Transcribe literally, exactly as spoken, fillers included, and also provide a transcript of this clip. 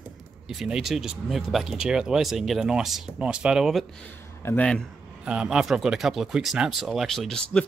If you need to, just move the back of your chair out the way so you can get a nice, nice photo of it. And then um, after I've got a couple of quick snaps, I'll actually just lift